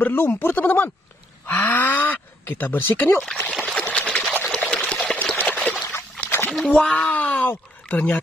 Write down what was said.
Berlumpur teman-teman. Wah, kita bersihkan yuk. Wow, ternyata.